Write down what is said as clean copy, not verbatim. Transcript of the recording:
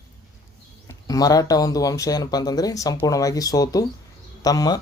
ಮರಾಠ ಒಂದು ವಂಶ ಏನಪ್ಪ ಅಂತಂದರೆ ಸಂಪೂರ್ಣವಾಗಿ ಸೋತು ತಮ್ಮ.